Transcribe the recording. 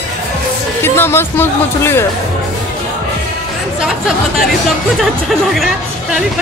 कितना मस्त मस्त मछली है। साथ साथ बता रही, सब कुछ अच्छा लग रहा है खाली।